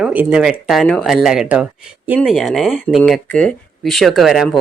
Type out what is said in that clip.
ഇന്ന് വെട്ടാനോ അല്ല കേട്ടോ. ഇന്ന് ഞാൻ നിങ്ങൾക്ക് വിഷുവൊക്കെ വരാൻ.